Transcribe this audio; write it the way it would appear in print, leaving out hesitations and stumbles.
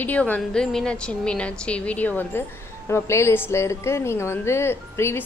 Video வந்து Meenakshi and Meenakshi video வந்து நம்ம ப்ளேலிஸ்ட்டில் இருக்குது. நீங்கள் வந்து ப்ரீவியஸ்.